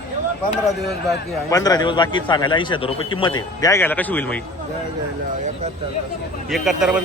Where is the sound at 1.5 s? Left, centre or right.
Centre.